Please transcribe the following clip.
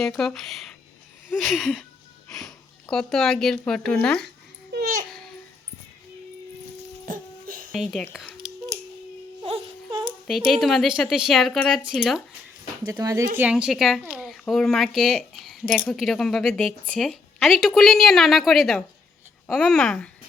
দেখো কত আগের ফটো না? এই দেখো। তো এটাই তোমাদের সাথে শেয়ার করার ছিল যে তোমাদের প্রিয়াংশিকা ওর মাকে দেখো কীরকমভাবে দেখছে। আর একটু খুলে নিয়ে নানা করে দাও ও মামা।